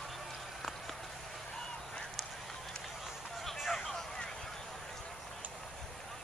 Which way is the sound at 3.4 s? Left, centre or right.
Centre.